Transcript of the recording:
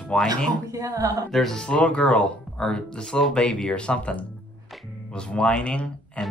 Whining. Oh, yeah. There's this little girl or this little baby or something was whining, and